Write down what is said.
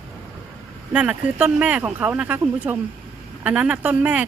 นั่นนะคือต้นแม่ของเขานะคะ คุณผู้ชม อันนั้นนะต้นแม่